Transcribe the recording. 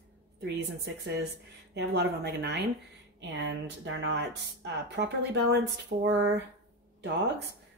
3s and 6s, they have a lot of omega-9 and they're not properly balanced for dogs.